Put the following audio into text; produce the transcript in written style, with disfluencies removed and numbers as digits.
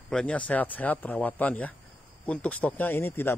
Plantnya sehat-sehat, rawatan ya. Untuk stoknya ini tidak.